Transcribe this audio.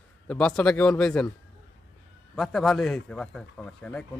তো বাচ্চাটা কেমন পেয়েছেন? বাচ্চা ভালোই হয়েছে, বাচ্চার সমস্যা নাই।